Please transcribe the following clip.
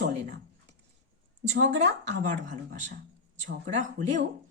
চলে না। ঝগড়া আবার ভালোবাসা, ঝগড়া হলেও।